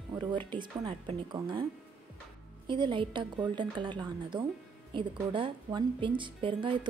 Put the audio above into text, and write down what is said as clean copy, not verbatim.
ஒரு teaspoon add பண்ணிக்கோங்க. இது லைட்டாக கோல்டன் கலரில் ஆனதும் இது கூட 1 பிஞ்ச் பெருங்காயத்தூள்.